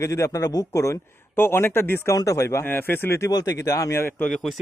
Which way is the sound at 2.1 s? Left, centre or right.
Left.